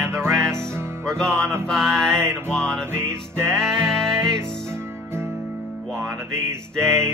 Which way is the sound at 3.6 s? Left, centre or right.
Centre.